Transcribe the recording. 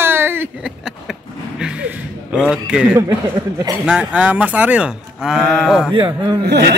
Oke. Nah, Mas Ariel. Oh iya. Jadi